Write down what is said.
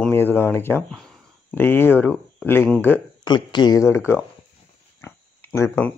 ചെയ്ത് കാണിക്കാം. ഈ ഒരു ലിങ്ക് ക്ലിക്ക് ചെയ്തെടുക്കുക. ഇതിപ്പം.